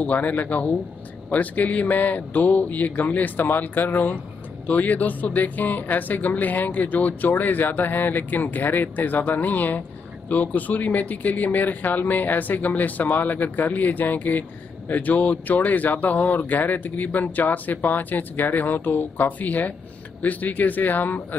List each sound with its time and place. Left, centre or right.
0.0 s speech: left